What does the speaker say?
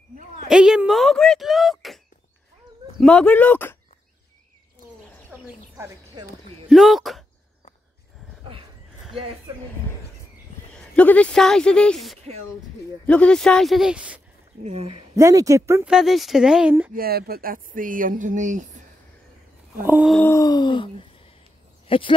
Ian, Margaret, look! Margaret, look! Oh, something's had a kill here. Look! Yeah, something. Look at the size of this. Killed here. Look at the size of this. Yeah. Them are different feathers to them. Yeah, but that's the underneath. Oh. It's